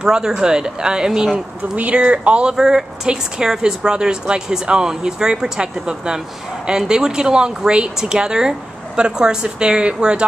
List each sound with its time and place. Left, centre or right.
0.0 s speech: centre
1.3 s speech: right
2.5 s speech: centre